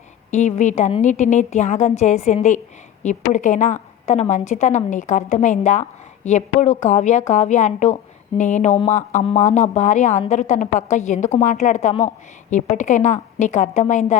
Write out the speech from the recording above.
ఈ వీటన్నిటినీ త్యాగం చేసింది. ఇప్పటికైనా తన మంచితనం నీకు అర్థమైందా? ఎప్పుడు కావ్య కావ్య అంటూ నేను, మా అమ్మ, నా భార్య అందరూ తన పక్క ఎందుకు మాట్లాడతామో ఇప్పటికైనా నీకు అర్థమైందా?